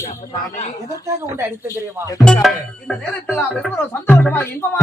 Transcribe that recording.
எதற்காக உன்னை அடித்தேன் தெரியுமா? எதற்காக? இந்த நேரத்தில் நாம் இருவரும் சந்தோஷமா இன்பமா.